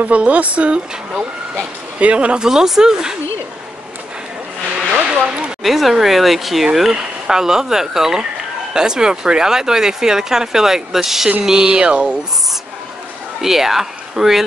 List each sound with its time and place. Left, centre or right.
0.0 s speech: right; by 3.2 s centre
5.0 s a sound: right
5.6 s speech: centre; by 12.2 s right
13.4 s speech: centre